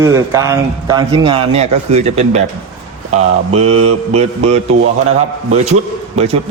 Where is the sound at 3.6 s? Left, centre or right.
Right.